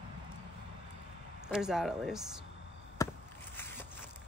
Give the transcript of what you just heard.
There's that at least.